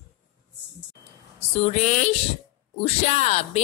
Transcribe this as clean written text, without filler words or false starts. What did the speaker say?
Suresh, Usha.